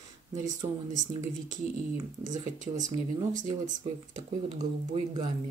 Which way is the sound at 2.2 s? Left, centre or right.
Right.